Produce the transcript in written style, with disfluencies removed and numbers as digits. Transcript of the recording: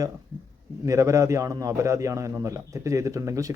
നിരപരാധിയാണെന്നോ അപരാധിയാണോ എന്നൊന്നുമല്ല, തെറ്റ് ചെയ്തിട്ടുണ്ടെങ്കിൽ.